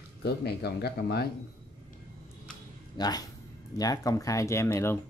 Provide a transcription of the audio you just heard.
Cước này còn rất là mới. Rồi, giá công khai cho em này luôn.